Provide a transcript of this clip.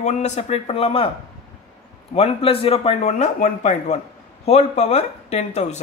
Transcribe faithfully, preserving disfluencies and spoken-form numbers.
ஒன்று separate பண்ணலாமா? One plus zero point ஒன்னா one point one whole power ten thousand.